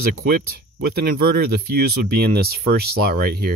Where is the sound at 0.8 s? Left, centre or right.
Right.